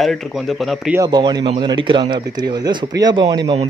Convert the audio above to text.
கேரக்டருக்கு வந்து பார்த்தா பிரியா பவானி மேம் வந்து நடிக்கிறாங்க அப்படி தெரிய வருது. ஸோ பிரியா பவானி மேம் வந்து